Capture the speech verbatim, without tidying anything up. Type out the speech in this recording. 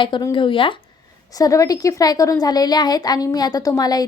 करून घेऊया. सर्व टिक्की फ्राय करून झालेले आहेत आणि मी आता तुम्हाला.